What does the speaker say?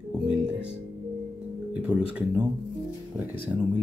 Humildes. Y por los que no, para que sean humildes.